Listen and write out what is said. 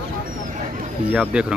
ये आप देख रहे।